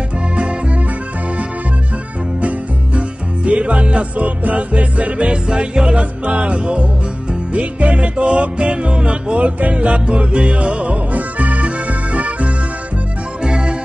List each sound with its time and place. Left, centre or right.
2.4 s music: right
13.4 s music: right